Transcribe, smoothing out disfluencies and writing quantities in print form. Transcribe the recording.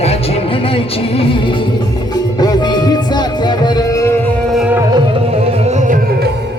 आजी म्हणायची कधीही जात्यावर.